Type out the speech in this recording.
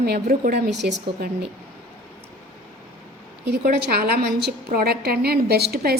ఎవరు కూడా మిస్ చేసుకోకండి. ఇది కూడా చాలా మంచి ప్రోడక్ట్ అండి, and best price.